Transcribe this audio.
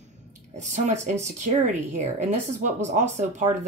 There's so much insecurity here. And this is what was also part of